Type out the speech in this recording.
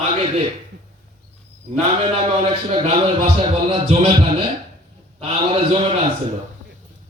আগে দেখ। নামে নামে অনেক সময় গ্রামের ভাষায় বলে না জমে টানে, তা আমাদের জমে টানছিল।